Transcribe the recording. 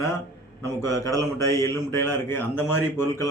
நமக்கு கடலை மிட்டாய், எள்ளு மிட்டாய்லாம் இருக்குது. அந்த மாதிரி பொருட்களை.